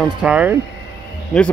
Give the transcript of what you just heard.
Sounds tired. There's a